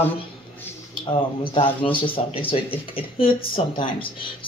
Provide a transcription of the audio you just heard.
Was diagnosed with something, so it hurts sometimes.